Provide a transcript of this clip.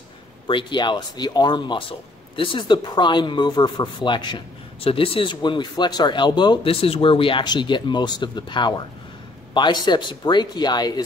Brachialis, the arm muscle. This is the prime mover for flexion. So this is when we flex our elbow, this is where we actually get most of the power. Biceps brachii is